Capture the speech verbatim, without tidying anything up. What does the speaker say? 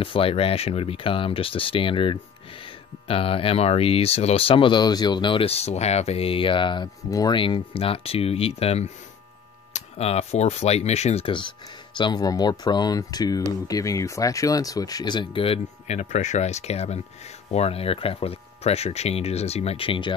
In-flight ration would become just a standard uh, M R Es, although some of those you'll notice will have a uh, warning not to eat them uh, for flight missions, 'cause some of them are more prone to giving you flatulence, which isn't good in a pressurized cabin or in an aircraft where the pressure changes, as you might change out.